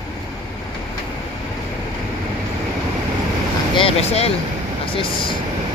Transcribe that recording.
Okay, RSL. Assist.